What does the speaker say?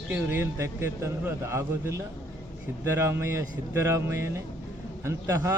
ಇವ್ರು ಏನು ಧಕ್ಕೆ ತಂದರೂ ಅದು ಆಗೋದಿಲ್ಲ. ಸಿದ್ದರಾಮಯ್ಯ ಸಿದ್ದರಾಮಯ್ಯನೇ. ಅಂತಹ.